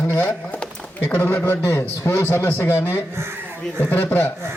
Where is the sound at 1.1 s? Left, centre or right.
Left.